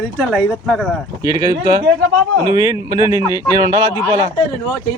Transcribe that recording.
Live ఎత్తున్నా కదా. ఏడు కదుపుతా నువ్వేం? నేను ఉండాలా దీపాలా?